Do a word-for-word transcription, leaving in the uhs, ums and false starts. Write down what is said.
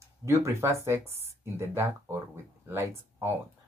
Do you prefer sex in the dark or with lights on?